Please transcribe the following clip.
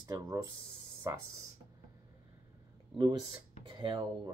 De Rosas. Luis Cal.